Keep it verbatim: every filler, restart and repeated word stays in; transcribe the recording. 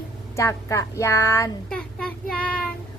จักรยาน จักรยาน